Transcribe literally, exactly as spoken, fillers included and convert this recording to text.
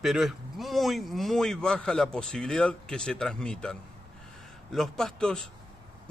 Pero es muy, muy baja la posibilidad que se transmitan. Los pastos.